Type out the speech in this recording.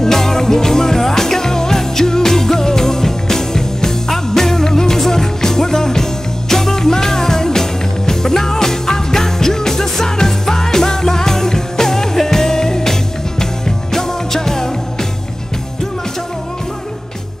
Lord, a woman, I can't let you go. I've been a loser with a troubled mind, but now I've got you to satisfy my mind. Hey, hey. Come on, child, do my troubled woman.